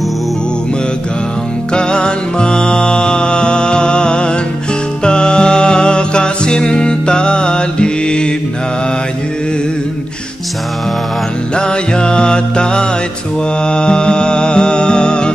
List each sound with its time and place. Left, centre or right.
1.7 s music: left
11.5 s music: left